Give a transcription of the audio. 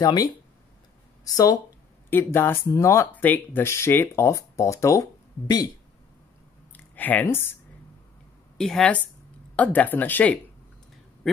Tell me. So, it does not take the shape of bottle B. Hence, it has a definite shape.